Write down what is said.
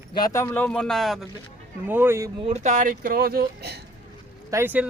గతంలో మొన్న 3 తారీఖు రోజు తహసీల్దార్.